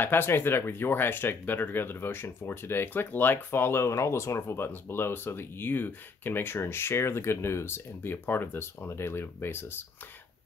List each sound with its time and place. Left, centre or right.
0.0 s speech: left